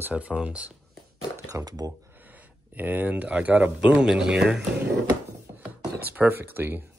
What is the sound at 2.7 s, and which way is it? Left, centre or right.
Speech, right.